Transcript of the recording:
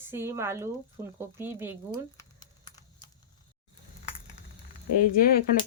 সিম, আলু, ফুলকপি, বেগুন। এই যে এখানে।